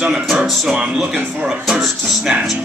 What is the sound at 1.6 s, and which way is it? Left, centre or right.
Music, centre.